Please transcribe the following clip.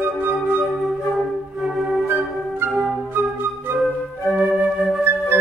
(no speech)